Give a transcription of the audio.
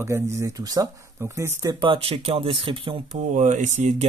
Organiser tout ça. Donc n'hésitez pas à checker en description pour essayer de gagner.